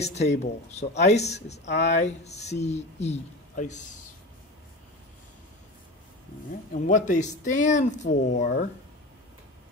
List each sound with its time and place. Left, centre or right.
0.0 s speech: left
6.7 s speech: left